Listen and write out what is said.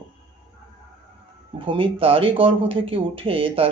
ভূমি তারই গর্ভ থেকে উঠে তার।